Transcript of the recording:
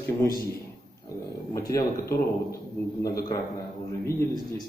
Музей, материалы которого вот многократно уже видели здесь.